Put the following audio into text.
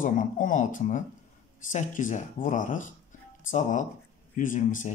Zaman 16-nı 8-ə vurarıq. Cavab 128.